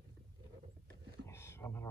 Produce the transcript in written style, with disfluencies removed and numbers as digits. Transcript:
You're swimming.